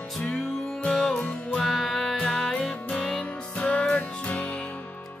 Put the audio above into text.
To know why I have been searching.